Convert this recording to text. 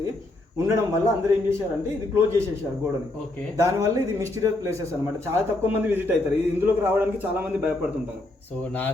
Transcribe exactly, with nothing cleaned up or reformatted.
ఉండడం వల్ల అందరూ ఏం చేశారంటే ఇది క్లోజ్ చేసేసారు గోడని. ఓకే. దానివల్ల ఇది మిస్టీరియస్ ప్లేసెస్ అనమాట. చాలా తక్కువ మంది విజిట్ అవుతారు. ఇది ఇందులోకి రావడానికి చాలా మంది భయపడుతుంటారు. సో నా.